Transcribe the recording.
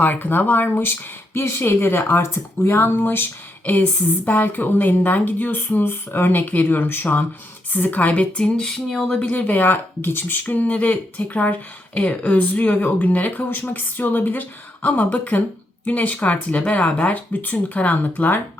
Farkına varmış, bir şeylere artık uyanmış. Siz belki onun elinden gidiyorsunuz. Örnek veriyorum şu an. Sizi kaybettiğini düşünüyor olabilir veya geçmiş günleri tekrar özlüyor ve o günlere kavuşmak istiyor olabilir. Ama bakın, güneş kartıyla beraber bütün karanlıklar